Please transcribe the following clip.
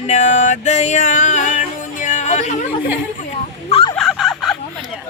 അനാഥയാണു ഞാൻ.